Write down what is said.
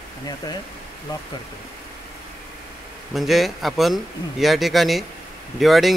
आणि आता लॉक करतो. म्हणजे आपण या ठिकाणी डिवायडिंग.